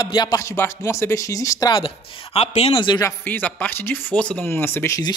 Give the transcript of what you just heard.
Abrir a parte de baixo de uma CBX Strada. Apenas eu já fiz a parte de força de uma CBX.